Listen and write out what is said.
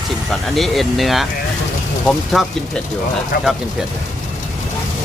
ชิมก่อน อันนี้เอ็นเนื้อ ผมชอบกินเผ็ดอยู่ฮะชอบกินเผ็ด